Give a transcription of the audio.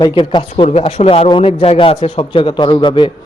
বাইকের কাজ করবে। আসলে আরও অনেক জায়গা আছে, সব জায়গা তো আর ওইভাবে।